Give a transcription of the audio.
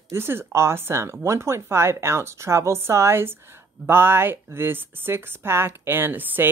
This is awesome. 1.5 ounce travel size. Buy this 6-pack and save.